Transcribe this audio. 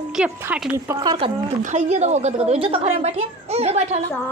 के फाटली पकड़ का धइये दबो गद गद। जो तो घरे में बैठिए, जो बैठल।